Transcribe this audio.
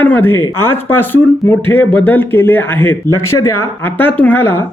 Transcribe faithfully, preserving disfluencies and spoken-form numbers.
मध्ये आजपासून मोठे बदल केले आहेत. लक्ष द्या, आता तुम्हाला.